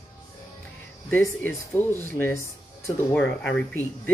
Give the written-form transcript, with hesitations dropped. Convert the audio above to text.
This is foolishness to the world. I repeat,